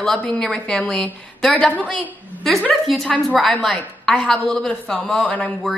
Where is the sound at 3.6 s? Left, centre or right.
Centre; by 5.7 s left.